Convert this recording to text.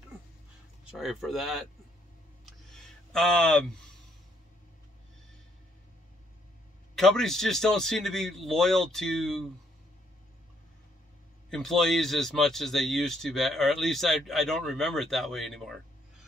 Sorry for that. Companies just don't seem to be loyal to employees as much as they used to be, or at least I don't remember it that way anymore.